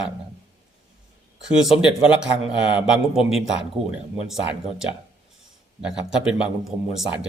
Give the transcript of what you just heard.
ากนะ คือสมเด็จวัดระฆังบางขุนพรหมพิมพ์ฐานคู่เนี่ยมวลสารเขาจะนะครับ ถ้าเป็นบางขุนพรหมมวลสารจะ